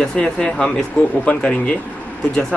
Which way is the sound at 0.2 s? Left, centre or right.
Centre.